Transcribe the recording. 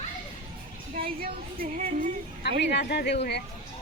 ગાય જેવું છે. આપણી રાધા જેવું હે.